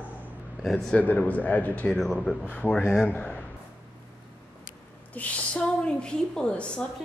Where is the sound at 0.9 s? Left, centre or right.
Centre.